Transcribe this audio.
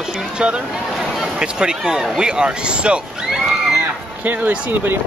Shoot each other. It's pretty cool. We are soaked. Yeah. Can't really see anybody.